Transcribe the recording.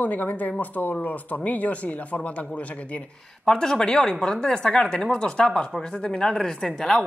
Únicamente vemos todos los tornillos y la forma tan curiosa que tiene. Parte superior, importante destacar, tenemos dos tapas porque este terminal es resistente al agua.